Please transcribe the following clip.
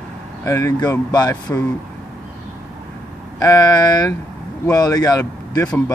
And then go and buy food. And, well, they got a different